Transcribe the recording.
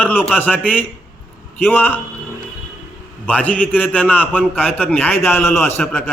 लोकांसाठी किंवा भाजी विक्रेत्यांना आपण काय तर न्याय द्यायला आलो अशा प्रकारे.